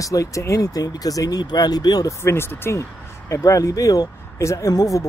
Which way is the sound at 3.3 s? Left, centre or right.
Left.